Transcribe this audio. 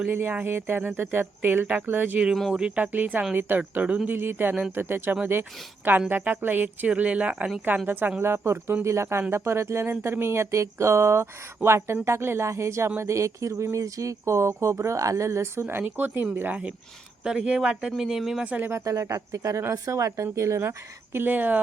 ठेवलेली आहे. त्यानंतर त्यात तेल टाकलं, जिरी मोहरी टाकली, चांगली तडतडून दिली. त्यानंतर त्याच्यामध्ये कांदा टाकला एक चिरलेला आणि कांदा चांगला परतून दिला. कांदा परतल्यानंतर मी यात एक वाटण टाकलेलं आहे, ज्यामध्ये एक हिरवी मिरची, खोबरं, आलं, लसूण आणि कोथिंबीर आहे. तर हे वाटण मी नेहमी मसाले भाताला टाकते, कारण असं वाटण केलं ना की.